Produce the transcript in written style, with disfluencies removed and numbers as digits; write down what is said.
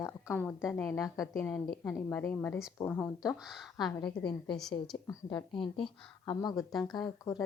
ఒక్క ముద్దనైనా తినండి అని మరీ మరీ స్పూన్తో ఆవిడకి తినిపేసేసి ఉంటాడు. ఏంటి అమ్మ గుత్తొంకాయ కూర?